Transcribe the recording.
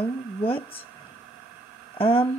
What?